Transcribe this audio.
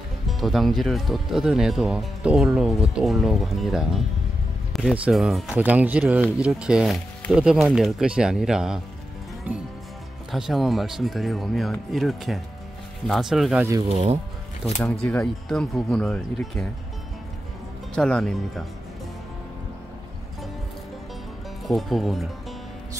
도장지를 또 뜯어내도 또 올라오고 또 올라오고 합니다. 그래서 도장지를 이렇게 뜯어만 낼 것이 아니라 다시 한번 말씀드려보면 이렇게 낫을 가지고 도장지가 있던 부분을 이렇게 잘라냅니다. 그 부분을.